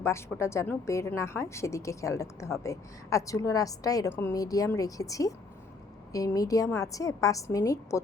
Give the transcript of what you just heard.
বাষ্পটা যেন বের না হয় সেদিকে খেয়াল রাখতে হবে। আর চুলোর আঁচটা এরকম মিডিয়াম রেখেছি। এই মিডিয়াম আছে 5 মিনিট।